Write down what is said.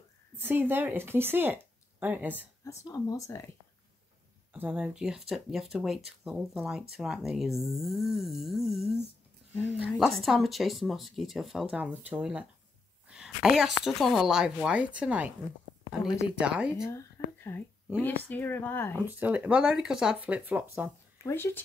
See, there it is. Can you see it? There it is. That's not a mozzie. I don't know. You have to wait till all the lights are out there. Oh, right, last time I chased a mosquito, I fell down the toilet. I stood on a live wire tonight and I nearly died. Yeah, okay. Yeah. But you're alive. I'm still, well, only because I had flip-flops on. Where's your